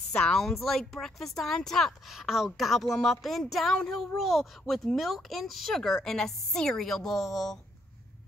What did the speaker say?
Sounds like breakfast on top. I'll gobble 'em up and down he'll roll with milk and sugar in a cereal bowl.